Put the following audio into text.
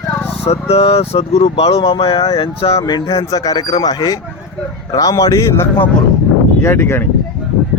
सद्गुरू बाळूमामा यांच्या मेंढ्यांचा कार्यक्रम आहे रामवाडी लखमापूर या ठिकाणी.